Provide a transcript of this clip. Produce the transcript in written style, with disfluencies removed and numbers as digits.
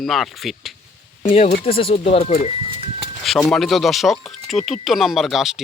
8 fit. নিয়ে ঘুরতেছে 14 বার করে। সম্মানিত দর্শক, চতুর্থ নাম্বার গাছটি।